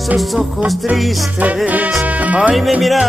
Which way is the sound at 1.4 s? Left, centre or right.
Right.